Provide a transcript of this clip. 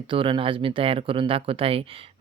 तोरण आज मी तयार करून दाखवत आहे.